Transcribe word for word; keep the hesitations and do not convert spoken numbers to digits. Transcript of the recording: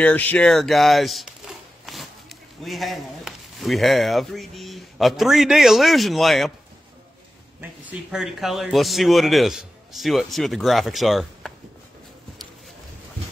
Share, share, guys. We have We have three D a three D illusion lamp. Make you see pretty colors. Let's see what it is. See what see what the graphics are.